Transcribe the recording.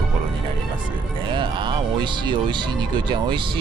ところになりますね。ああ、美味しい美味しい、肉ちゃん美味しい。